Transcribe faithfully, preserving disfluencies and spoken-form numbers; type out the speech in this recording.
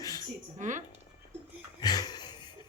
응?